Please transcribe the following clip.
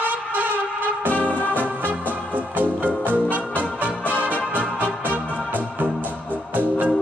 (no speech)